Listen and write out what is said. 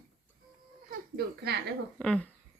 ดูดขนาดเลยผม อืม